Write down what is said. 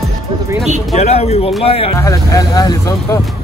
متابعينك. يا لهوي والله يعني. أحلى تحية لأهل طنطا.